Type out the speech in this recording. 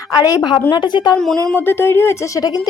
আর এই ভাবনাটা যে তার মনের মধ্যে তৈরি হয়েছে সেটা কিন্তু।